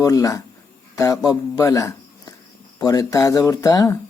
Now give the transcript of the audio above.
লা, তাকাব্বালা, পরে তা জবর তা।